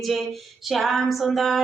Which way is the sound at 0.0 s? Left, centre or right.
Centre.